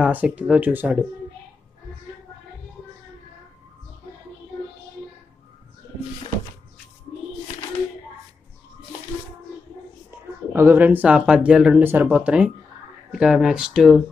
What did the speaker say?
ఆసక్తితో చూశాడు. Okay friends, ఆ పద్యాలు రెండు సరిపోతున్నాయి. ఇక నెక్స్ట్.